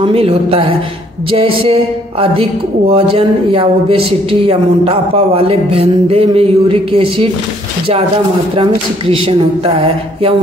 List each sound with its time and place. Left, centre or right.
0.0 s speech: right
9.1 s speech: right